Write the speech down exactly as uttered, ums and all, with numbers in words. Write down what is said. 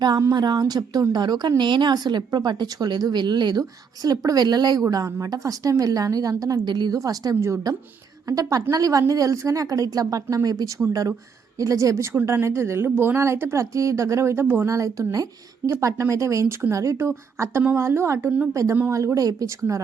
రామ్మ రా అని చెప్తూ ఉంటారు. కానీ నేనే అసలు ఎప్పుడు పట్టించుకోలేదు, వెళ్ళలేదు, అసలు ఎప్పుడు వెళ్ళలే కూడా అనమాట. ఫస్ట్ టైం వెళ్ళాను, ఇదంతా నాకు తెలీదు, ఫస్ట్ టైం చూడడం. అంటే పట్నాలు ఇవన్నీ తెలుసు కానీ అక్కడ ఇట్లా పట్నం వేయించుకుంటారు, ఇట్లా చేయించుకుంటారు అనేది తెలియదు. బోనాలు అయితే ప్రతి దగ్గర అయితే బోనాలు అయితే ఉన్నాయి. ఇంకా పట్నం అయితే వేయించుకున్నారు. ఇటు అత్తమ్మ వాళ్ళు, అటు పెద్దమ్మ వాళ్ళు కూడా వేయించుకున్నారు.